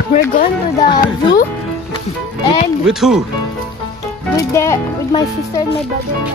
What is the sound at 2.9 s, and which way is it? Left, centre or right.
Speech, centre.